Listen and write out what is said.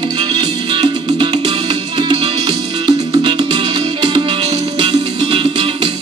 (no speech)